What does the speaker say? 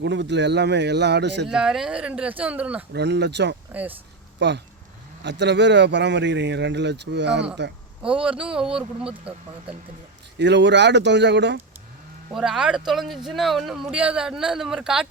குடும்பத்தில் எல்லாமே எல்லா ஆடும் சேர்த்து எல்லாரும் 2 லட்சம் வந்துடும்ண்ணா. 2 லட்சம். எஸ். பா, அத்தனை பேர் பராமரிக்கிறீங்க 2 லட்சம் ஆடுத்த. ஒவ்வொருத்தரும் ஒவ்வொரு குடும்பத்தில் இருப்பாங்க தனித்தனியாக. இதில் ஒரு ஆடு தொலைஞ்சா கூட? ஒரு ஆடு தொலைஞ்சிச்சுன்னா ஒன்றும் முடியாத ஆடுனா இந்த மாதிரி காட்டு.